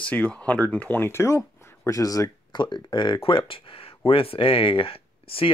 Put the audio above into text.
C-122, which is equipped with a